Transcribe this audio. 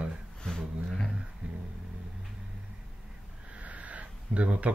なるほどね。でまた。